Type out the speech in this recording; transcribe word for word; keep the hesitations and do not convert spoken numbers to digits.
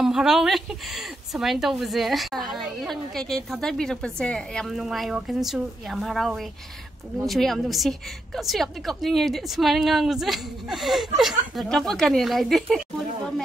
ꯌꯥꯝ ꯍꯔꯥꯎꯋꯦ ꯁꯨꯃꯥꯏꯅ ꯇꯧꯕꯁꯦ ꯂꯪ ꯀꯩꯀꯩ ꯊꯥꯗꯕꯤꯔꯛꯄꯁꯦ ꯌꯥꯝ ꯅꯨꯡꯉꯥꯏ ꯋꯥꯈꯜꯁꯨ ꯌꯥꯝ ꯍꯔꯥꯎꯋꯦ ꯄꯨꯛꯅꯤꯡꯁꯨ ꯌꯥꯝ ꯅꯨꯡꯁꯤ ꯀꯞꯁꯨ ꯌꯥꯝꯅ ꯀꯞꯅꯤꯡꯉꯦ ꯑꯩꯗꯤ ꯁꯨꯃꯥꯏꯅ ꯉꯥꯡꯕꯁꯦ ꯀꯞꯄꯛꯀꯅꯦꯅ ꯑꯩꯗꯤ।